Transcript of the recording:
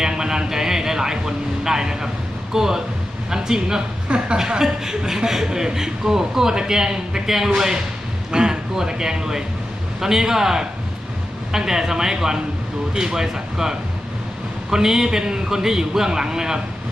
รงบันดาลใจให้หลาย ๆ คนได้นะครับ โก้อันจริงเนาะ เออโก้โก้ตะแกรงตะแกรงรวยนะโก้ตะแกรงรวย ตอนนี้ก็ ตั้งแต่สมัยก่อนอยู่ที่บริษัทก็ คนนี้เป็นคนที่อยู่เบื้องหลังนะครับ